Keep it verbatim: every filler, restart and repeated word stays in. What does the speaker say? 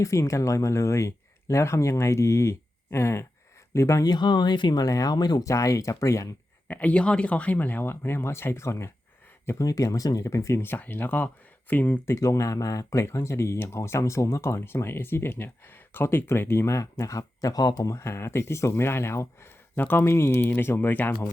ฟิล์มกันรอยมาเลย แล้วทำยังไงดีอ่าหรือบางยี่ห้อให้ฟิล์มมาแล้วไม่ถูกใจจะเปลี่ยนแต่ไอ้ยี่ห้อที่เขาให้มาแล้วอะแนะนำว่าใช้ไปก่อนไง อย่าเพิ่งไปเปลี่ยนเพราะส่วนใหญ่จะเป็นฟิล์มใสแล้วก็ฟิล์มติดโรงงานมาเกรดค่อนข้างจะดีอย่างของซัมซุงเมื่อก่อนสมัย เอส ยี่สิบเอ็ด เนี่ยเขาติดเกรดดีมากนะครับแต่พอผมหาติดที่ศูนย์ไม่ได้แล้ว แล้วก็ไม่มีในส่วนบริการผม